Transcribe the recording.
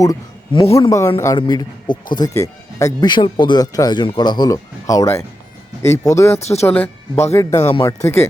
মোহনবাগান আর্মির পক্ষ থেকে এক বিশাল পদযাত্রা আয়োজন করা হলো হাওড়ায়। এই পদযাত্রা চলে বাগেরডাঙ্গা মাঠ থেকে।